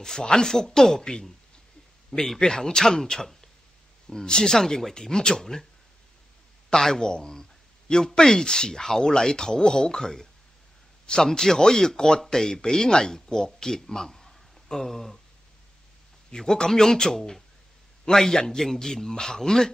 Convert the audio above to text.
反覆多變，未必肯親秦。先生認為點做呢？大王要卑辭厚禮討好佢，甚至可以割地俾魏國結盟。如果咁樣做，魏人仍然唔肯呢？